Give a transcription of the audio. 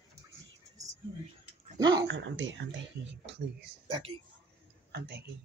We need this. No. I'm begging you, please. Becky. I'm begging you.